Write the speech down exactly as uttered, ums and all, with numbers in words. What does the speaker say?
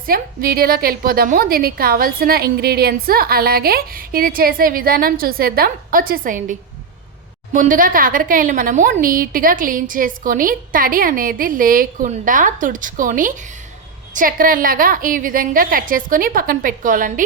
వీడియోలోకి వెళ్ళిపోదాము. దీనికి కావాల్సిన ఇంగ్రీడియంట్స్ అలాగే ఇది చేసే విధానం చూసేద్దాం, వచ్చేసేయండి. ముందుగా కాకరకాయలు మనము నీట్గా క్లీన్ చేసుకొని తడి అనేది లేకుండా తుడుచుకొని చక్రాల్లాగా ఈ విధంగా కట్ చేసుకొని పక్కన పెట్టుకోవాలండి.